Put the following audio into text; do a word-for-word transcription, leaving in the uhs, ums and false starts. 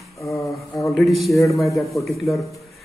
Uh, I already shared my that particular.